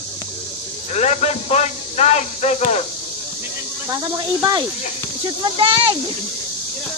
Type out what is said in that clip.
11.9 seconds. Pasa mo kay Ibay. Shoot mo, Deng!